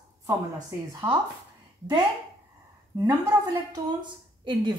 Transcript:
Formula says half. Then number of electrons in the